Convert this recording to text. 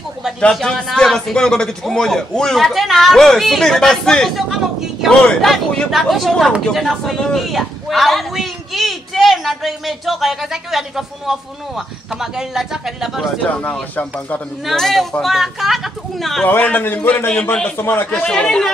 Kubadilisha Taratibu, sikia basi, ngoja nikwambie kitu kimoja. Huyu Na tena wewe subiri basi. Sio kama ukiingia Wewe. ndani na kesho utarudi tena kuingia. Auingii tena, ndio imetoka. Ya kazi yake huyu anaitwa funua funua. Kama gari la taka lile ambalo sio. Achana nao shamba ngata miguu. Na wewe kwa haraka haraka tu una. Wewe nenda nyumbani, tutasomana kesho.